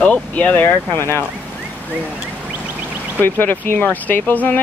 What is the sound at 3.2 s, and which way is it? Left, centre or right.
Speech, left.